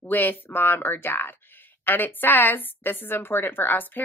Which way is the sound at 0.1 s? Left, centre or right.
Left.